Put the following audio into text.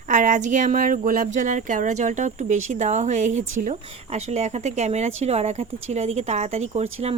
আর আজকে আমার গোলাপ জল আর কেওড়া জলটাও একটু বেশি দেওয়া হয়ে গেছিলো। আসলে এক হাতে ক্যামেরা ছিল আর এক হাতে ছিল, এদিকে তাড়াতাড়ি করছিলাম।